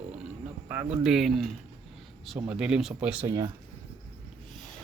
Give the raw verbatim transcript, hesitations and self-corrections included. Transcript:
Napagod din. So madilim sa pwesto niya.